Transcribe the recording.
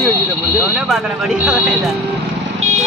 कौनो बात ना, बढ़िया।